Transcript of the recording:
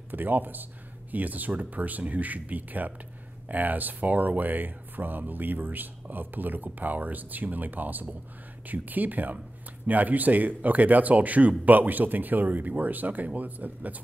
For the office. He is the sort of person who should be kept as far away from the levers of political power as it's humanly possible to keep him. Now, if you say, okay, that's all true, but we still think Hillary would be worse, okay, well, that's